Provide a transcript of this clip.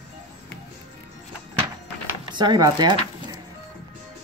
Sorry about that.